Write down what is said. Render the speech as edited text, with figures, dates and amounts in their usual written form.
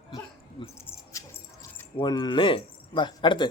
1. வா, அடுத்து.